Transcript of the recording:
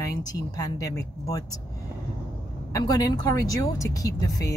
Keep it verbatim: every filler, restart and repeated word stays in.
nineteen pandemic, but I'm gonna encourage you to keep the faith.